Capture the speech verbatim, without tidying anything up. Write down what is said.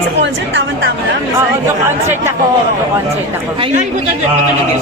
Sa concert, tama-tama lang. Oo, magko-concert ako. Magko-concert ako. Ay, Ah.